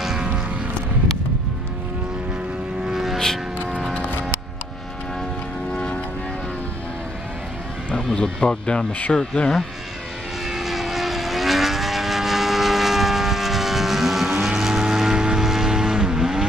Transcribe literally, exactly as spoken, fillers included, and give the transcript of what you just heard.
That was a bug down the shirt there.